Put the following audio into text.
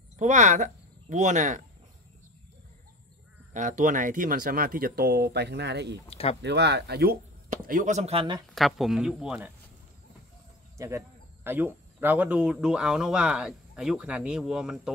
เพราะว่าถ้าวัวน่ะตัวไหนที่มันสามารถที่จะโตไปข้างหน้าได้อีก ครับ หรือว่าอายุก็สำคัญนะ ครับผม อายุวัวน่ะอย่างกับอายุเราก็ดูเอาเนอะว่าอายุขนาดนี้วัวมันโต